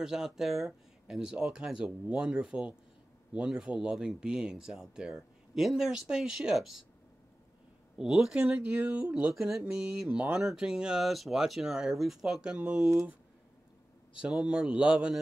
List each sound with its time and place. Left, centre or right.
0.0 s speech: centre
8.0 s speech: centre
8.4 s speech: centre
9.3 s speech: centre
14.2 s speech: centre